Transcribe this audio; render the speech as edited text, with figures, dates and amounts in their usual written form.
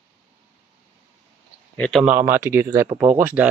Ito mga kamatik, dito tayo po-focus dahil